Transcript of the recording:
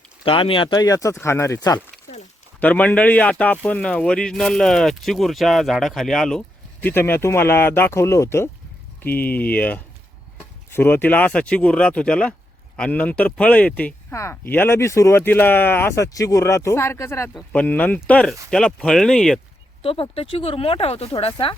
तर आम्ही आता याचाच खाणार आहे. चाल. चला. तर मंडळी, आता आपण ओरिजिनल चिगूरच्या झाडाखाली आलो. तिथं मी तुम्हाला दाखवलं होतं की सुरुवातीला असा चिगूर राहतो त्याला आणि नंतर फळं येते. याला बी सुरुवातीला असा चिगूर राहतो. सारखंच राहतो. पण नंतर त्याला फळ नाही येत. तो फक्त चिगूर मोठा होतो थोडासा.